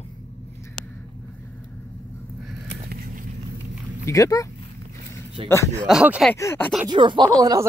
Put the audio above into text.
You good, bro? Checking my shoe out. Okay, I thought you were falling. I was like,